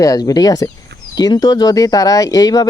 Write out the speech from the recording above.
আসবে, ঠিক আছে। কিন্তু যদি তারা এইভাবে